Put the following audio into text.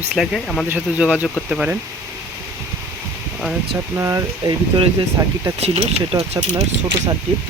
লাগে আমাদের সাথে যোগাযোগ করতে পারেন। আর হচ্ছে আপনার এর ভিতরে যে সার্কিটটা ছিল সেটা হচ্ছে আপনার ছোটো সার্কিট।